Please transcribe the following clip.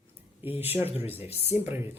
І що ж, друзі, всім привіт!